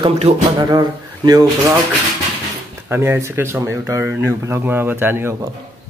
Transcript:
Welcome to another new vlog. हामी आइसकेको छौँ एउटा न्यू भ्लगमा। अब जाने हो अब।